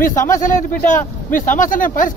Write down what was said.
మీ సమస్య లేదు బిడ్డ, మీ సమస్యలు నేను.